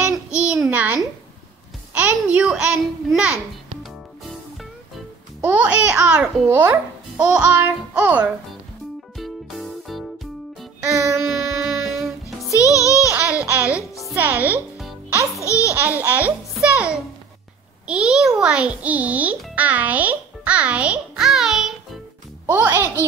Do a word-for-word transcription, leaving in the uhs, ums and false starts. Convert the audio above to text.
N E none, N U N none. O A R or, O R or. Um, C E L L cell, S E L L sell. E Y E I I I. O N E.